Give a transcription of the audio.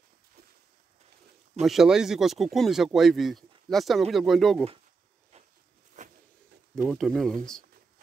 Mashallah, hizi kwa siku 10 zishakuwa hivi. Last time imekuja kwa ndogo. The watermelons.